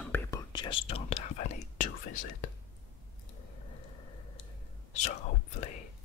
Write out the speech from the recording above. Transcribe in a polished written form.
Some people just don't have any to visit. So hopefully.